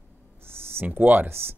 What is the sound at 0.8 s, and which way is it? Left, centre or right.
Speech, right.